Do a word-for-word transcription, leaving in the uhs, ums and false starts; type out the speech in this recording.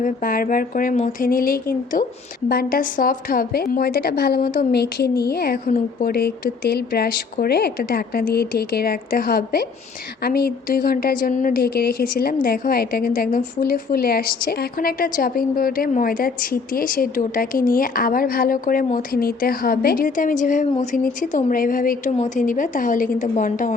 বারবার করে মথে নিলেই কিন্তু বানটা সফট হবে। ময়দাটা ভালো মতো মেখে নিয়ে এখন উপরে একটু তেল ব্রাশ করে একটা ঢাকনা দিয়ে ঢেকে রাখতে হবে। আমি দুই ঘন্টার জন্য ঢেকে রেখেছিলাম। দেখো এটা কিন্তু একদম ফুলে ফুলে আসছে। এখন একটা চপিং বোর্ডে ময়দা ছিটিয়ে সেই ডোটাকে নিয়ে আবার ভালো করে মথে নিতে হবে। ভিডিওতে আমি যেভাবে মথে নিচ্ছি তোমরা এভাবে একটু মথে নিবা, তাহলে কিন্তু বনটা।